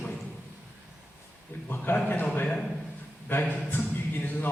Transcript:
Bakarken olaya belki tıp bilginizin.